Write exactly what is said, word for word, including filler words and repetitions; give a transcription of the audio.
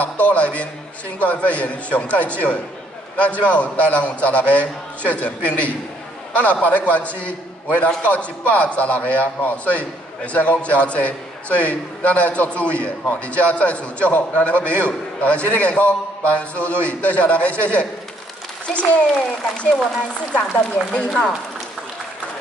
六都内面新冠肺炎上盖少的，咱这摆有台南有十六个确诊病例，啊，若别个县市有的人到一百十六个啊，吼，所以会使讲诚济，所以咱来做注意的，吼，而且再次祝福咱的好朋友，大家身体健康，万事如意，多谢大家，谢谢。谢谢，感谢我们市长的勉励哈。